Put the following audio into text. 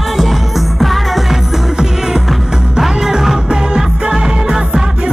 Para resurgir, baila, rompe las cadenas, aquí.